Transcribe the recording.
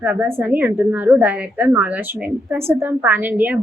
ప్రభాస్ అని అంటున్నారు డైరెక్టర్ నాగ్ అశ్విన్. ప్రస్తుతం పాన్ ఇండియా.